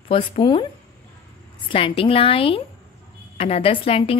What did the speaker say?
For spoon, slanting line, another slanting